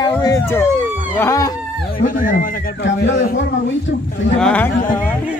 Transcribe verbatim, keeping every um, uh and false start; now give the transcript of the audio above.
Huicho. Cambió de forma, Huicho. Ajá.